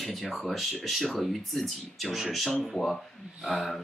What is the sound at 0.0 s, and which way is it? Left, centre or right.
Speech, centre.